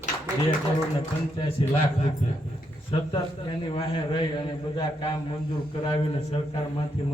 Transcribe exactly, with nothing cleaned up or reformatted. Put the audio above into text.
બે કરોડ ને પંચ્યાસી લાખ રૂપિયા. સતત એની વાહે રહી અને બધા કામ મંજૂર કરાવીને સરકારમાંથી.